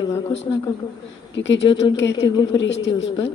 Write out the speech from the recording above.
कुछ ना कहो, क्योंकि जो तुम कहते हो फरिश्ते उस पर।